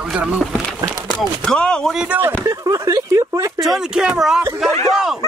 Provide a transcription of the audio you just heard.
We got to move. Go, go! What are you doing? What are you wearing? Turn the camera off, we got to go!